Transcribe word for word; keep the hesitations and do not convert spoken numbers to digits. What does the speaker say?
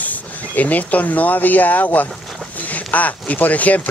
En estos no había agua. Ah, y por ejemplo,